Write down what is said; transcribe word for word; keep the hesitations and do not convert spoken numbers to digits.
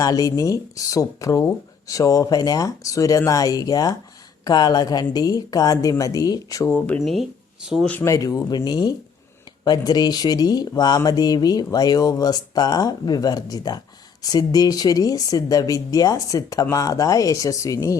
Nalini, Supru, Shobhana, സുരനായിക, കാളകണ്ഠി, Kanthimathi, ക്ഷോഭിണി, സൂക്ഷ്മരൂപിണി, വജ്രേശ്വരി, വാമദേവി, വയോവസ്ഥ വിവർജിത, Siddheshwari, സിദ്ധവിദ്യ, സിദ്ധമാതാ, Yashaswini.